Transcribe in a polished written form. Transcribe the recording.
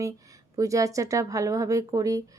আমি পূজা আর্চাটা ভালোভাবেই করি।